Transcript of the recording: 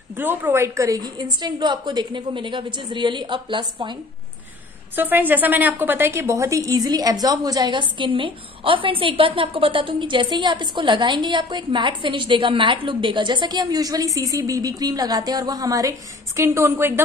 Glow provide करेगी, instant glow आपको देखने को मिलेगा, which is really a plus point. So friends, जैसा मैंने आपको बताया कि बहुत ही इजीली एब्जॉर्ब हो जाएगा स्किन में। और फ्रेंड्स, एक बात मैं आपको बता दूं कि जैसे ही आप इसको लगाएंगे ये आपको एक मैट फिनिश देगा, मैट लुक देगा। जैसा कि हम usually CC BB cream लगाते हैं और वो हमारे स्किन टोन को एकदम